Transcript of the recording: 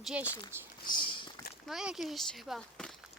10. Mam jakieś jeszcze chyba.